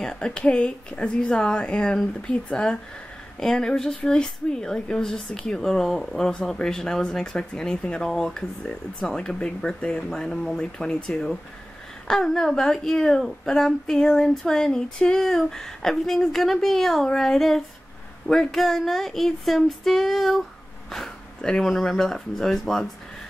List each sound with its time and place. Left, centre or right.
0.0 s speech: centre
12.1 s a woman's voice: centre